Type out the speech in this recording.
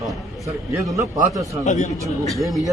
సరే, ఏదున్నా పాత స్థానం ఇచ్చిండ్రు, మేము.